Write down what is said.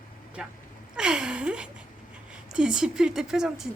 뒤집힐 때 표정 진짜.